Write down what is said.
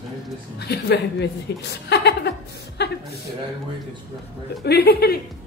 Very busy. Very busy. I said I wait, it's worth waiting. Really?